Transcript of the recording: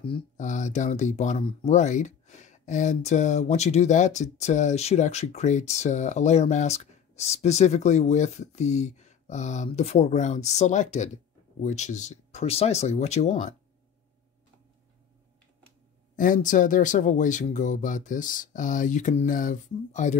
Down at the bottom right. And once you do that, it should actually create a layer mask specifically with the foreground selected, which is precisely what you want. And there are several ways you can go about this. You can either